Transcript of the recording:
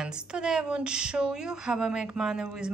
Today I want to show you how I make money with